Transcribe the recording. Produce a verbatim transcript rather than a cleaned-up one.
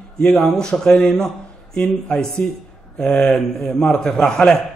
Iyaga aan u shaqaynayno in ay si maaragtay raaxo leh.